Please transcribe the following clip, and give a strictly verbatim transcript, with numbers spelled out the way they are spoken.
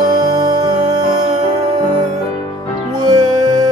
Way.